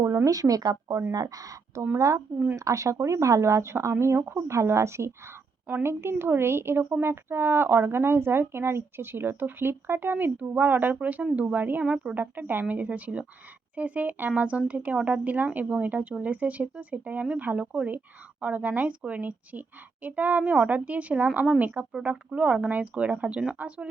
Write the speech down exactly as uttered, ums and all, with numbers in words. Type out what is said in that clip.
পৌলমীস makeup corner. তোমরা আশা করি ভালো আছো, আমিও খুব ভালো আছি। অনেক দিন ধরেই এরকম একটা অর্গানাইজার কেনার ইচ্ছে ছিল, তো ফ্লিপকার্টে আমি দুবার অর্ডার করেছিলাম, দুবারই আমার প্রোডাক্টটা ড্যামেজ এসেছিলো। শেষে অ্যামাজন থেকে অর্ডার দিলাম এবং এটা চলে এসেছে, তো সেটাই আমি ভালো করে অর্গানাইজ করে নিচ্ছি। এটা আমি অর্ডার দিয়েছিলাম আমার মেকআপ প্রোডাক্টগুলো অর্গানাইজ করে রাখার জন্য। আসলে।